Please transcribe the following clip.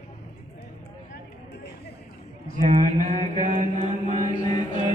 Jana Gana मन।